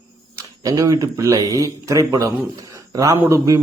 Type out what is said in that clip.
எங்கள் வீட்டு பிள்ளை திரைப்படம் ராமுடு பி.